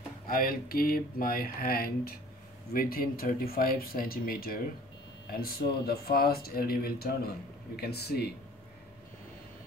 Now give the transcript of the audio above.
I will keep my hand within 35 centimeter, and so the first LED will turn on. You can see.